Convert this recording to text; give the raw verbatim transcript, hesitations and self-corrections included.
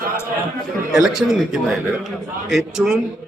ഇലക്ഷനിൽ നിൽക്കുന്നതിൽ ഏറ്റവും.